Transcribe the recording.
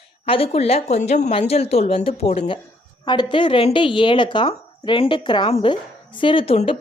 அதுக்குள்ளே கொஞ்சம் மஞ்சள் தூள் வந்து போடுங்க. அடுத்து 2 ஏலக்காய், 2 கிராம்பு, சிறு துண்டு.